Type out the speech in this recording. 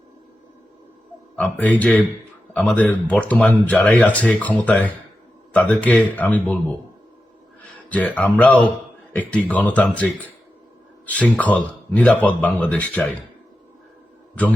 এই যে আমাদের বর্তমান যারাই আছে ক্ষমতায়, তাদেরকে আমি বলবো যে আমরাও একটি গণতান্ত্রিক শৃঙ্খল নিরাপদ বাংলাদেশ চাই।